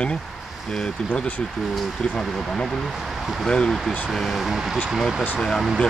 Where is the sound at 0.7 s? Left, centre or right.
Centre.